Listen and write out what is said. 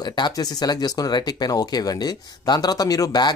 Tap చేసి select చేసుకుని right tick పైన ఓకే ఇవ్వండి. దాని తర్వాత మీరు బ్యాక్.